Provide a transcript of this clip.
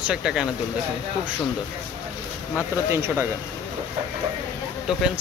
একটা কানের দুল দেখুন, খুব সুন্দর, মাত্র 300 টাকা। তো ফ্রেন্ডস।